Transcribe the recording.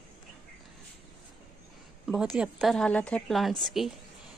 बहुत ही अबतर हालत है प्लांट्स की।